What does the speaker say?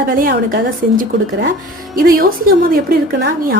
வேலையும் அவனுக்காக செஞ்சு கொடுக்குறேன். இதை யோசிக்கும் போது எப்படி இருக்குன்னா, நீ